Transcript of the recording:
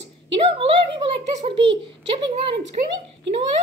You know, a lot of people like this would be jumping around and screaming. You know what?